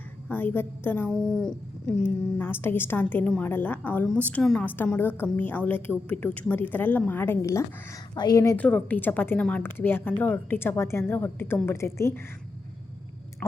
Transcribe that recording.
ಇವತ್ತು ನಾವು ನಾಷ್ಟ ಗೀಷ್ಟ ಅಂತೇನು ಮಾಡಲ್ಲ. ಆಲ್ಮೋಸ್ಟ್ ನಾವು ನಾಷ್ಟ ಮಾಡೋದು ಕಮ್ಮಿ. ಅವಲಕ್ಕಿ, ಉಪ್ಪಿಟ್ಟು, ಚುಮ್ಮರಿ ಈ ಥರ ಎಲ್ಲ ಮಾಡೋಂಗಿಲ್ಲ. ಏನಿದ್ರು ರೊಟ್ಟಿ ಚಪಾತಿನ ಮಾಡಿಬಿಡ್ತೀವಿ. ಯಾಕಂದ್ರೆ ರೊಟ್ಟಿ ಚಪಾತಿ ಅಂದ್ರೆ ಹೊಟ್ಟೆ ತುಂಬಿಡ್ತೈತಿ.